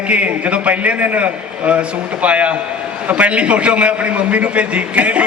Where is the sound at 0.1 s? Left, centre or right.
Right.